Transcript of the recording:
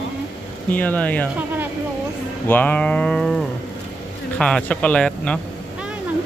นี่อะไรอ่ะ ช็อกโกแลต rose ว้าว ขาช็อกโกแลตเนาะ ได้มั้ง.